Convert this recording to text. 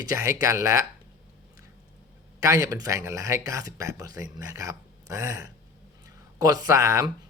ใจให้กันและ ใกล้จะเป็นแฟนกันแล้วให้ 98%นะครับ กฎ 3